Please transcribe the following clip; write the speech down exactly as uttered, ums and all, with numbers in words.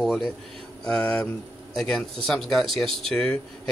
Call it, um, against the Samsung Galaxy S two,